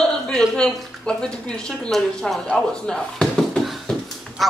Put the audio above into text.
Let this be a 50-piece chicken nuggets challenge. I would snap. I